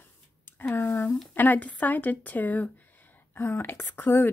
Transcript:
And I decided to exclude